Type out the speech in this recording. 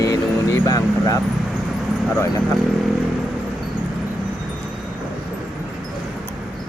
มนูนี้บ้างครับ อร่อยนะครับ